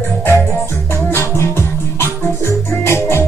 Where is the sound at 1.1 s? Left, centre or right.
Left.